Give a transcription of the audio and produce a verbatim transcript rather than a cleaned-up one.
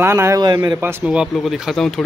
चालान आया हुआ है मेरे पास, मैं वो आप लोगों को दिखाता हूँ थोड़ी।